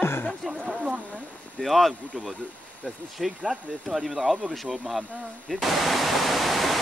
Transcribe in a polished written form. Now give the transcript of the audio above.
Ganz schön was machen, ne? Ja, gut, aber das ist schön glatt, weißt du, weil die mit Raupe geschoben haben. Ja.